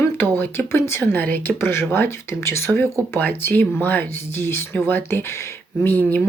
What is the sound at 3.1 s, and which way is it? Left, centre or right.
Speech, left.